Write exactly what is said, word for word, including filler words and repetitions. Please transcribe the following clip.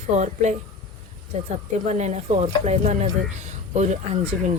Four play, സത്യം പറഞ്ഞു കഴിഞ്ഞാൽ ഫോർ പ്ലേ എന്ന് പറഞ്ഞത് ഒരു അഞ്ച് മിനിറ്റ്.